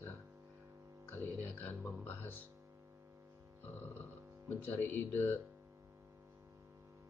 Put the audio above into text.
Kali ini akan membahas mencari ide.